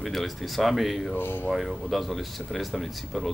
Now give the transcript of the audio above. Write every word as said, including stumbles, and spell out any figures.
Vidjeli ste i sami, ovaj, odazvali su se predstavnici prvo.